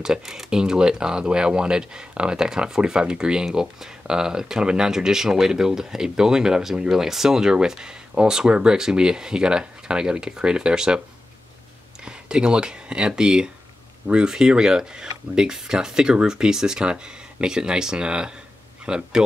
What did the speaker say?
To angle it the way I wanted at that kind of 45-degree angle. Kind of a non-traditional way to build a building, but obviously when you're building a cylinder with all square bricks, you gotta get creative there. So taking a look at the roof here, we got a big kind of thicker roof piece. This kind of makes it nice and kind of built.